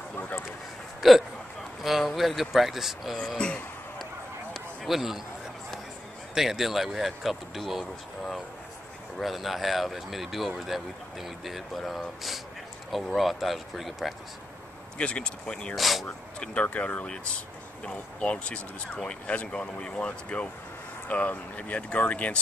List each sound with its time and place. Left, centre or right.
1.0 s speech: centre
3.3 s speech: centre
4.8 s speech: centre
6.3 s speech: centre
15.0 s speech: centre
15.7 s speech: centre
16.6 s speech: left